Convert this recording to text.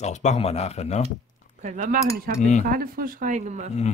Aus. Machen wir nachher, ne? Können wir machen. Ich habe jetzt gerade frisch reingemacht.